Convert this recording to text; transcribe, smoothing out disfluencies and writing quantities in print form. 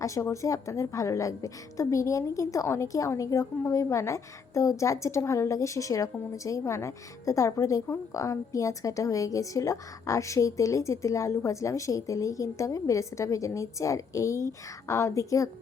আশা করছি আপনাদের ভালো লাগবে। তো বিরিয়ানি কিন্তু অনেকে অনেক রকমভাবেই বানায়, তো যার যেটা ভালো লাগে সে সেরকম অনুযায়ী বানায়। তো তারপরে দেখুন পেঁয়াজ কাটা হয়ে গেছিলো, আর সেই তেলেই যে তেলে আলু ভাজলাম সেই তেলেই কিন্তু আমি বেরেস্তাটা ভেজে নিচ্ছি। আর এই দিকে।